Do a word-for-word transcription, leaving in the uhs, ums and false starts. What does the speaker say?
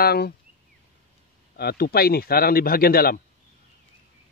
Uh, tupai ini, sarang di bahagian dalam.